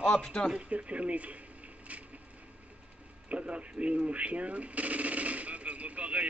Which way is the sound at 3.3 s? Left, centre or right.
Right.